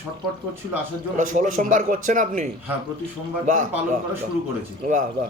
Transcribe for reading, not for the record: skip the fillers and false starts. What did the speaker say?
ছটফট করছিল আসার জন্য। ওটা 16 সোমবার করছেন আপনি? হ্যাঁ, প্রতি সোমবার পালন করা শুরু করেছি। বাহ বাহ।